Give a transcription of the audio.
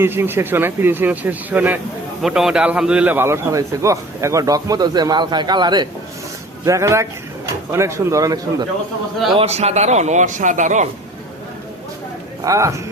Finishing সেকশনে মোটামুটি আলহামদুলিল্লাহ ভালো সাজাইছে গো। একবার ডকমত হচ্ছে মাল খায় কালারে। দেখা যাক, অনেক সুন্দর, অনেক সুন্দর, অসাধারণ, অসাধারণ। আহ।